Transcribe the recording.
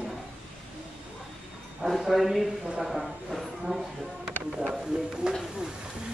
Adik saya Yesus katakan, terkait sudah.